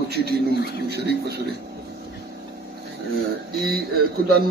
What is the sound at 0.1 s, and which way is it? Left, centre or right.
A man's voice, right.